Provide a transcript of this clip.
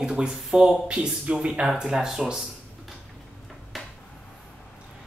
With 4-piece UV LED light source.